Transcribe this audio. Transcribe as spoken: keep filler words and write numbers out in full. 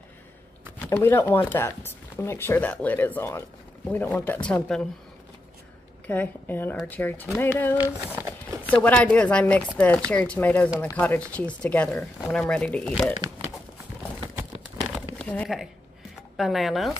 And we don't want that. Make sure that lid is on. We don't want that tumping. Okay, and our cherry tomatoes. So what I do is I mix the cherry tomatoes and the cottage cheese together when I'm ready to eat it. Okay, okay. Banana.